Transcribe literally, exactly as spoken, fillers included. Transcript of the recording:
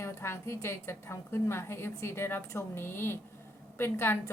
นวทางที่ใจจัดทำขึ้นมาให้ เอฟ ซี ได้รับชมนี้ เป็นการ